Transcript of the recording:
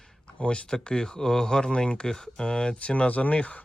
Ось таких гарненьких. Ціна за них.